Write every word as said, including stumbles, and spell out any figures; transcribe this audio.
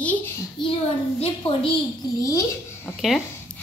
இது வந்து பொடி இட்லி. ஓகே.